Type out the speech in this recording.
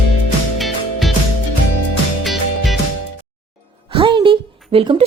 Hi అండి, welcome to.